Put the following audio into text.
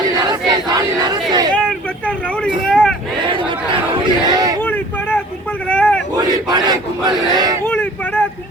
ஏன் பெற்ற ரவுடிகளே, கூலிப்படை கும்பல்களே, கூலிப்படை.